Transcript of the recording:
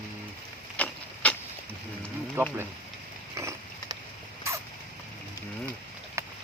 จบเลย